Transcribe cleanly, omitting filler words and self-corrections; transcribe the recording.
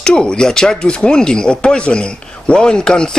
2, they are charged with wounding or poisoning, while in count